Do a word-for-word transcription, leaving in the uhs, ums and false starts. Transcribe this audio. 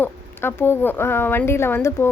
போகும், வண்டியில் வந்து போகும்.